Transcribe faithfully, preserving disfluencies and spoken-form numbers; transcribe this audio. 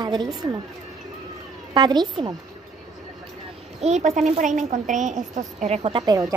Padrísimo. Padrísimo. Y pues también por ahí me encontré estos R J, pero ya.